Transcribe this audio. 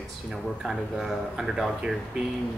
You know, we're kind of the underdog here. Being